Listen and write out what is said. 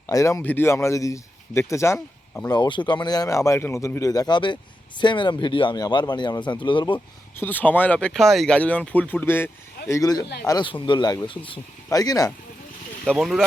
আর এরকম ভিডিও আমরা যদি দেখতে চান, আমরা অবশ্যই কমেন্টে জানাবেন। আবার একটা নতুন ভিডিও দেখা হবে, সেম এরকম ভিডিও আমি আবার বানিয়ে আপনার সামনে তুলে ধরবো। শুধু সময়ের অপেক্ষা, এই গাছগুলো যখন ফুল ফুটবে এইগুলো আরও সুন্দর লাগবে, শুধু তাই কি না? তা বন্ধুরা।